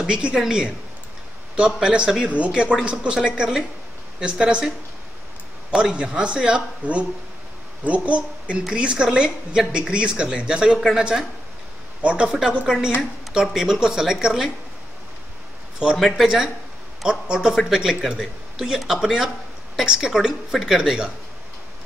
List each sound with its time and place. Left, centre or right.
0.0 s a woman's voice: centre
1.8 s a woman's voice: centre
12.0 s speech: right
12.3 s a woman's voice: centre
16.2 s a woman's voice: centre